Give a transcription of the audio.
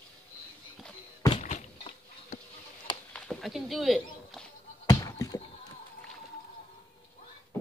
I can do it.